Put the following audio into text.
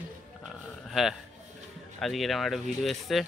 আর হ্যাঁ, আজকের আমার একটা ভিডিও এসছে।